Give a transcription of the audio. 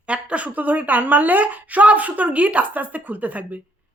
একটা সুতো ধরে টান মারলে সব সুতোর গিট আস্তে আস্তে খুলতে থাকবে।